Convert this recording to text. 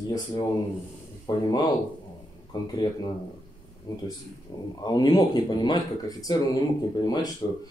Если он понимал конкретно, ну, то есть, а он не мог не понимать, как офицер, он не мог не понимать, что